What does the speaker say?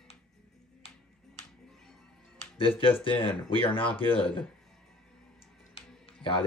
This just in, we are not good. Yeah,